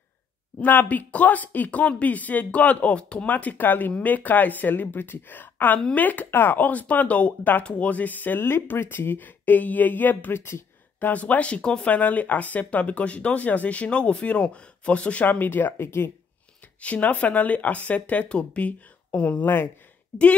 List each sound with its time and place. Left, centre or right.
0.6 s speech: left
8.4 s speech: left
10.3 s speech: left
11.0 s speech: left
11.9 s speech: left
15.2 s speech: left
16.8 s speech: left
19.4 s speech: left